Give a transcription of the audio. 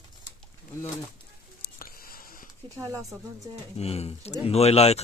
Nuai lai.